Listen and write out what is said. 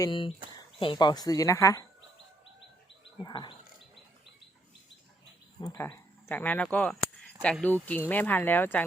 เป็นหงเป่าซื้อนะคะ นี่ค่ะ นี่ค่ะ จากนั้นเราก็จากดูกิ่งแม่พันธุ์แล้วจาก